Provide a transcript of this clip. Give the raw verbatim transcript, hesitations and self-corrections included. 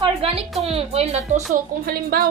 Organic tong oil na to. So, kung halimbawa,